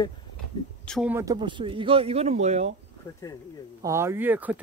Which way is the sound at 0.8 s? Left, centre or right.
Centre.